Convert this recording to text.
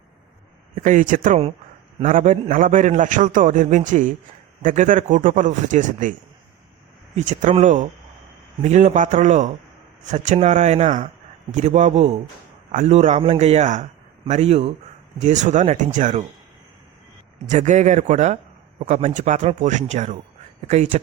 ఇక ఈ చిత్రం 42 లక్షలతో నిర్మించి దగ్గర దగ్గర కోటి రూపాయలు వసూలు చేసింది. ఈ చిత్రంలో మిగిలిన పాత్రల్లో సత్యనారాయణ, గిరిబాబు, అల్లు రామలింగయ్య మరియు జయసుధ నటించారు. జగ్గయ్య గారు కూడా ఒక మంచి పాత్రను పోషించారు. ఇక ఈ